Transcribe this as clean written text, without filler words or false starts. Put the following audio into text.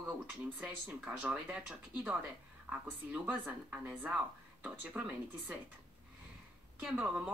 Učinim srećnim, kaže ovaj dečak i dodaje, ako si ljubazan, a ne zao, to će promeniti svet. Campbellova.